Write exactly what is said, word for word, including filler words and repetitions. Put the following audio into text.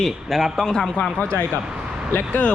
นะครับต้องทำความเข้าใจกับแลกเกอร์